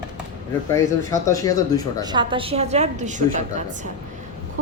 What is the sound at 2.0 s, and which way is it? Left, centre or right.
A woman's voice, centre.